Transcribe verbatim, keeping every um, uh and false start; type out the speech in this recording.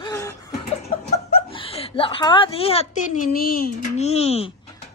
لا، هذه هاتين هني هني.